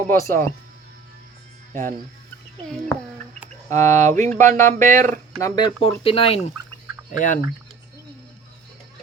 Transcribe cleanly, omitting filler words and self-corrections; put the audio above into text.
Boss, oh. Yan. Wing band number 49. Ayan.